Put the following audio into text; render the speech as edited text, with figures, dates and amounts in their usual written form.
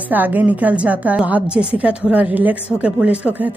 आगे निकल जाता है। तो आप जेसिका थोड़ा रिलैक्स होकर पुलिस को कहता।